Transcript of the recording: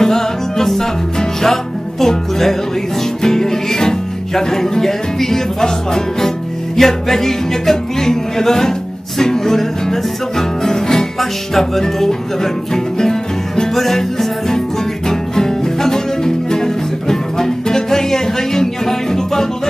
O passado, já pouco dela existia e já nem havia fado. E a velhinha capelinha da Senhora da Saúde lá estava toda branquinha para rezar com virtude. A Mouraria sempre a falar de quem é rainha mãe do fado.